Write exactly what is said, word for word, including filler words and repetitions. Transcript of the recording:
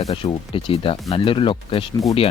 Shoot ചെയ്ത നല്ലൊരു location കൂടിയാണ്.